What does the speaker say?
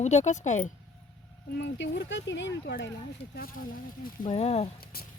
उद्या कसं काय? पण मग ते उरकती नाही ना तोडायला, असं चाफावं लागत. बया.